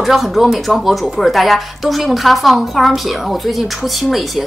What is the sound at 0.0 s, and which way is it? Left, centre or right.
Speech, centre.